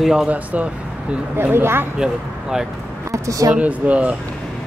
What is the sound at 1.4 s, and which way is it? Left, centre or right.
Speech, right.